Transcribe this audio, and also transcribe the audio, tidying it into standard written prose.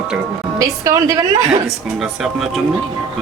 টাকা পড়বে। ডিসকাউন্ট দিবেন না? হ্যাঁ, ডিসকাউন্ট আছে আপনার জন্য।